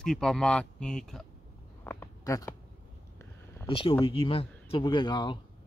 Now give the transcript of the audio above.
Památník. Tak ještě uvidíme, co bude dál.